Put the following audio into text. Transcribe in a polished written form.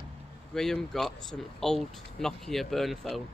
Graham got some old Nokia burner phone.